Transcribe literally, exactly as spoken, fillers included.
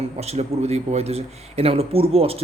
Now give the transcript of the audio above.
Australia পূর্ব দিকে প্রবাহিত হয়েছে। এর নাম হলো পূর্ব অস্ট্রেলিয়া।